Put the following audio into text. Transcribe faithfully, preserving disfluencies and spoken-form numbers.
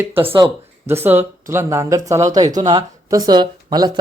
कसब, जसं तुला नांगर चालवता येतो ना, तसं मला.